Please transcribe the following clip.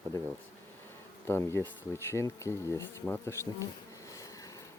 Подивилися. Там є личинки, є маточники.